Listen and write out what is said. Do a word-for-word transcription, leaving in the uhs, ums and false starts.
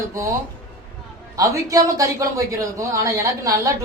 இருக்கும் அவிக்காம கறி குழம்பு வைக்கிறதுக்கும். ஆனா எனக்கு நல்லா.